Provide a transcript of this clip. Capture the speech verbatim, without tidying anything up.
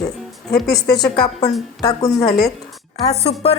हे पिस्त्याचे काप पण टाकून झालेत. हा सुपर.